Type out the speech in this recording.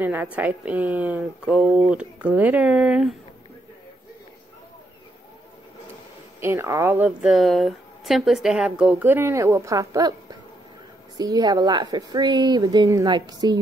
And I type in gold glitter, and all of the templates that have gold glitter in it will pop up. See, you have a lot for free, but then like, see,